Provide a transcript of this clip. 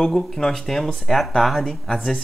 Jogo que nós temos é à tarde, às